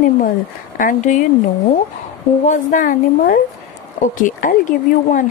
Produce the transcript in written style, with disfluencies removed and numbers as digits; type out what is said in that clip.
Animal. And do you know who was the animal? Okay, I'll give you one.